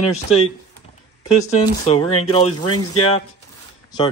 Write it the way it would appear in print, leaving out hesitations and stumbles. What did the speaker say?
Interstate piston, so we're gonna get all these rings gapped, start